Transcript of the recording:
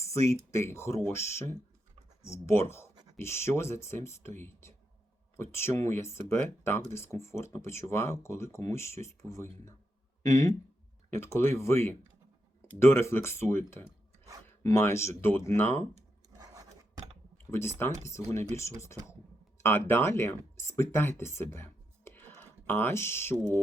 Просити гроші в борг. І що за цим стоїть? От чому я себе так дискомфортно почуваю, коли комусь щось повинна? М? І от коли ви дорефлексуєте майже до дна, ви дістанете свого найбільшого страху. А далі спитайте себе, а що